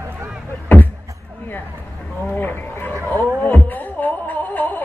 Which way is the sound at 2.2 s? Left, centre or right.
Left.